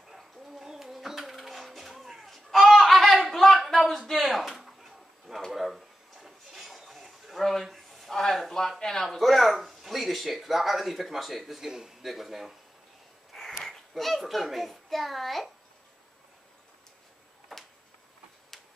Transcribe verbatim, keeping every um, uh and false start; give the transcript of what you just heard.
Oh, I had it blocked and I was down. Nah, whatever. Really? I had it blocked and I was down. Go down, lead this shit, cause I, I need to fix my shit. This is getting ridiculous now. Go, turn the Let's get main. this done.